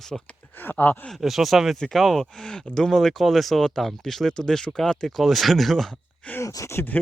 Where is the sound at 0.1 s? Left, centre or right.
Centre.